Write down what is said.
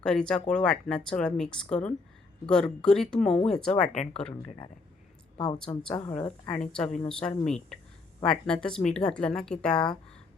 कैरीचा कोळ वाटणात सगळं मिक्स करून गरगरीत मऊ ह्याचं वाटण करून घेणार आहे. पाव चमचा हळद आणि चवीनुसार मीठ. वाटणातच मीठ घातलं ना की त्या.